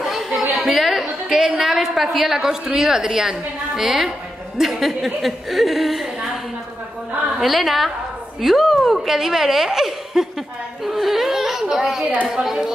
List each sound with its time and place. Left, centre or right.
0.0 s chatter: centre
1.4 s a woman's voice: centre
10.8 s a sound: centre
11.7 s a woman's voice: centre
12.0 s speech: right
12.4 s a woman's voice: centre